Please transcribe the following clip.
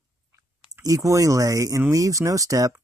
Equally lay, and leaves no step.